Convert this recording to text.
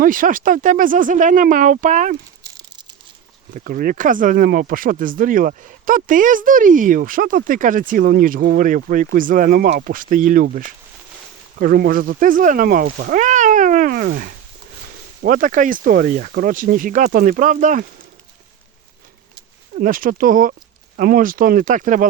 Ну і що ж то в тебе за зелена мавпа? Та кажу, яка зелена мавпа, що ти здуріла? То ти здурів. Що то ти, каже, цілу ніч говорив про якусь зелену мавпу, що ти її любиш? Кажу, може, то ти зелена мавпа? Ось така історія. Коротше, ніфіга то неправда. На що того, а може, то не так треба.